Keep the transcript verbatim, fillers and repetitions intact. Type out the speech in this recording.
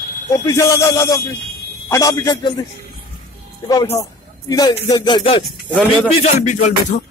वो पीछे ला दो, ला दो, हटा पीछे जल्दी। इधर बिठाओ, इधर इधर इधर इधर बीच वाले, बीच वाले बैठो।